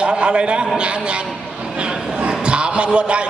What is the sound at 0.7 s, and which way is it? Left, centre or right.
Speech, right.